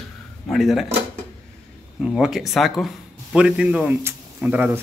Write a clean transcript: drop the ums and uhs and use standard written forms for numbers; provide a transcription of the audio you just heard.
ಮಾಡಿದ್ದಾರೆ. ಓಕೆ, ಸಾಕು. ಪೂರಿ ತಿಂದು ಒಂಥರ ಅದು.